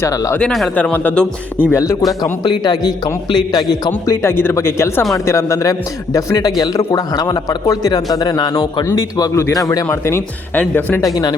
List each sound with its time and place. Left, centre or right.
0.8 s speech: left
1.7 s speech: left
2.4 s a man's voice: left
4.1 s speech: left
6.1 s a man's voice: left
10.5 s speech: left
11.0 s a man's voice: left